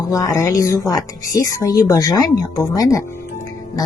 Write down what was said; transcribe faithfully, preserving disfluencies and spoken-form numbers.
Реалізувати всі свої бажання, бо в мене на